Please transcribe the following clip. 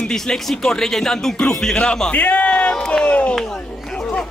Un disléxico rellenando un crucigrama. ¡Tiempo!